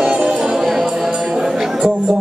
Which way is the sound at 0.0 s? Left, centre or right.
Right.